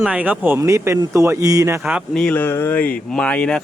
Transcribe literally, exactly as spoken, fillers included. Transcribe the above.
ในครับผมนี่เป็นตัว E นะครับ นี่เลยไม้นะ